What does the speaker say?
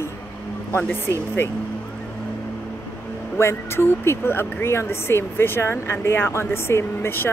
On the same thing. When two people agree on the same vision and they are on the same mission,